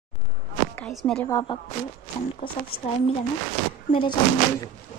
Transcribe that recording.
Guys मेरे पापा को चैनल को सब्सक्राइब नहीं करना, मेरे चैनल।